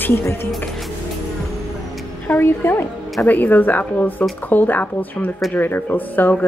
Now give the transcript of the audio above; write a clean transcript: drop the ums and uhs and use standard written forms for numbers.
Teeth, I think. How are you feeling? I bet you those apples, those cold apples from the refrigerator feel so good.